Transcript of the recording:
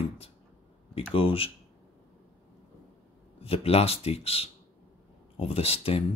Because the plastics of the stem